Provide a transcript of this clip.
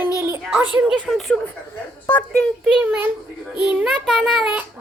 Mieli 80 subów pod tym filmem i na kanale.